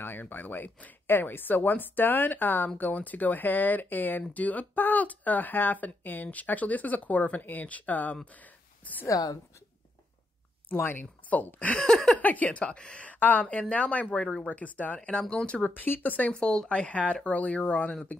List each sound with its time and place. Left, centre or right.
0.0 s speech: left
2.8 s speech: left
4.3 s speech: left
10.7 s speech: left
11.2 s speech: left
11.8 s a sound: centre
12.2 s speech: left
14.2 s speech: centre
14.5 s speech: left
15.0 s a woman's voice: left
15.6 s speech: left
16.3 s a woman's voice: left